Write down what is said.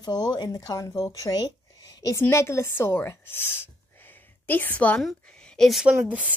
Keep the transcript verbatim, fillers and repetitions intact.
In the carnivore tree is Megalosaurus. This one is one of the